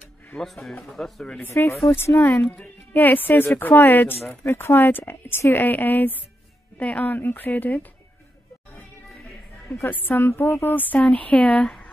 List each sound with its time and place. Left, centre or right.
0.4 s speech: centre
1.5 s speech: left
2.0 s speech: left
2.5 s speech: left
10.0 s speech: left